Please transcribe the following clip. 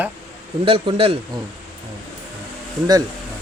Kundal, kundal. Kundal.